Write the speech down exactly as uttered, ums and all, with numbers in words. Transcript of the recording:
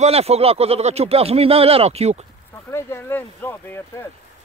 Ne foglalkozzatok a csupa, azt mi lerakjuk. Csak legyen lent zsab, érted?